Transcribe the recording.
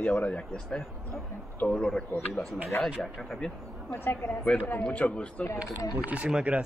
Hora de aquí hasta allá. Todos los recorridos hacen allá y acá también. Muchas gracias. Bueno, con mucho gusto. Gracias. Muchísimas gracias.